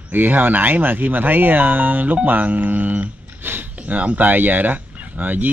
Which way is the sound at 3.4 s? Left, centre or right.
Right.